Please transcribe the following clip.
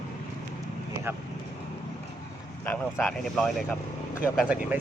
นี่ครับ ล้างทำความสะอาดให้เรียบร้อยเลยครับ เคลือบกันสนิมให้